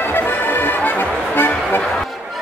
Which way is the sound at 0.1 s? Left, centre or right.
Left.